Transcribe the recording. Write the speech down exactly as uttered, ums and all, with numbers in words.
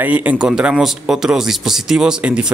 Ahí encontramos otros dispositivos en diferentes.